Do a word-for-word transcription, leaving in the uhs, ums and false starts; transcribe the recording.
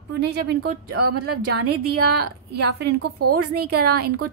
आपने जब इनको आ, मतलब जाने दिया या फिर इनको फोर्स नहीं करा, इनको।